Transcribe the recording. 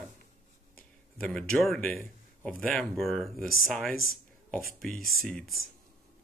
The majority of them were the size of pea seeds.